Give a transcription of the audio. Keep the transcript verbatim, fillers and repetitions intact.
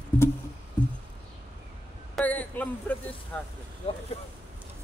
Kayak klembret wis.